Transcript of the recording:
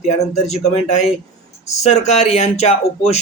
यानंतरची comment आहे, सरकार यांच्या उपोषण.